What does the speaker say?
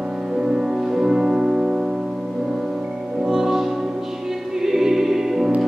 Башен четы.